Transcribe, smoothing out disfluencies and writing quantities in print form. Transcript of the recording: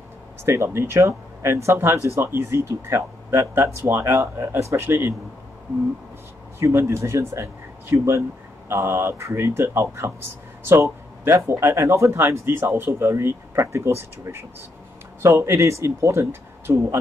state of nature, and sometimes it's not easy to tell. That's why, especially in human decisions and human created outcomes. So therefore, and oftentimes these are also very practical situations. So it is important to